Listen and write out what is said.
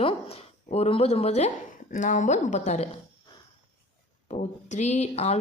ஒரு ஒம்பது ஒம்பது, நான் ஒம்பது 36. இப்போ த்ரீ.